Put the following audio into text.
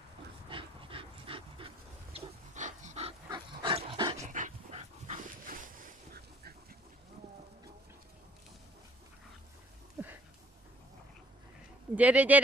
Дьэрэ, дьэрэ.